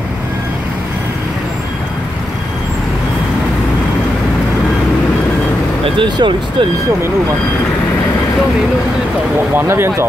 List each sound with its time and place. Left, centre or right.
5.9 s speech: right
9.6 s speech: right